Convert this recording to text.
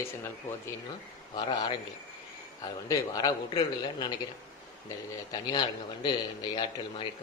BSNL 4Gன்னு வர ஆரம்பிக்கல. அது வந்து வர விட்றதில்லன்னு நினைக்கிறேன். இந்த தனியாருங்க வந்து இந்த ஏர்டெல் மாதிரி.